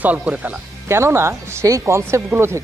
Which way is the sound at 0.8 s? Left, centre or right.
Right.